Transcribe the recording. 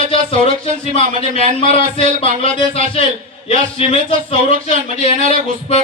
संरक्षण सीमा म्हणजे म्यानमार असेल, बांगलादेश असेल, या सीमेचं संरक्षण म्हणजे येणाऱ्या.